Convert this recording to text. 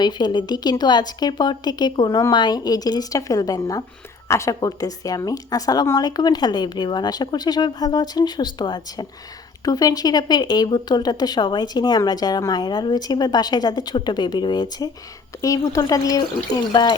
ফেলে দিই, কিন্তু আজকের পর থেকে কোনো মাই এই জিনিসটা ফেলবেন না, আশা করতেছি আমি। আসসালামু আলাইকুম and hello everyone, আশা করছি সবাই ভালো আছেন, সুস্থ আছেন। টুফেন সিরাপের এই বোতলটা তো সবাই চিনি, আমরা যারা মায়েরা রয়েছে বা বাসায় যাদের ছোট্ট বেবি রয়েছে, তো এই বোতলটা দিয়ে বা